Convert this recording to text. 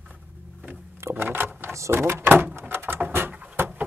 طبعا الصابون.